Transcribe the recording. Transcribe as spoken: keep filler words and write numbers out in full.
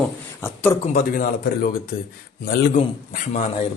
അത്രക്കും പദവി നാളെ പരലോകത്ത് നൽകും റഹ്മാനായ.